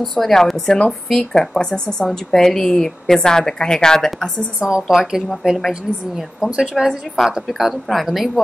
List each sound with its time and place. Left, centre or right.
0.0 s a woman's voice: centre
4.6 s a woman's voice: centre
4.8 s a woman's voice: centre
6.8 s speech: centre